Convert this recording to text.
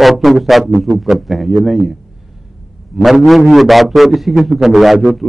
औरतों के साथ मंसूब करते हैं, ये नहीं है। मर्द में भी ये बात हो और इसी किस्म का मिजाज हो तो।